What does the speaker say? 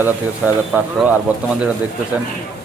থেকে 6500। আর বর্তমান যেটা দেখতেছেন।